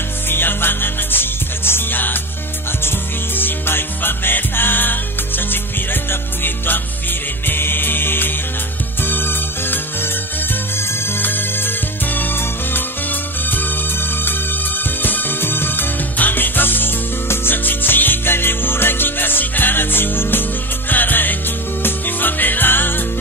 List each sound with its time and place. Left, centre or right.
0.3 s music: left
3.3 s music: left